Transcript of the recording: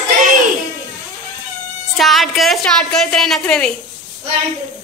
Start करो, start करो, इतने नखरे नहीं।